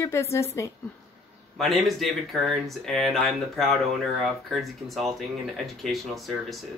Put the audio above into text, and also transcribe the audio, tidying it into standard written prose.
Your business name? My name is David Kearns, and I'm the proud owner of Kearnsey Consulting and Educational Services.